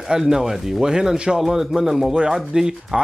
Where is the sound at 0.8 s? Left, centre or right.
Right.